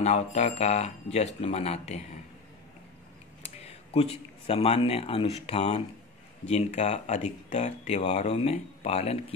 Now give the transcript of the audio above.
मानवता का जश्न मनाते हैं। कुछ सामान्य अनुष्ठान जिनका अधिकतर त्योहारों में पालन।